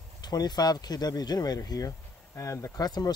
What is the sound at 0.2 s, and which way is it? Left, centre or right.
Speech, left.